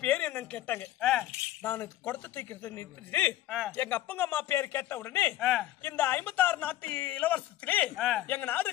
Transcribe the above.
பேர் என்னன்னு கேட்டாங்க. நான் குடத்தை தூக்கிறது நிறுத்திட்டு எங்க அப்பங்க அம்மா பேர் கேட்ட உடனே இந்த 56 நாட்டு இளவரசத்திலே எங்க நாடு.